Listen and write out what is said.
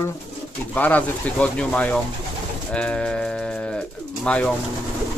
I dwa razy w tygodniu mają.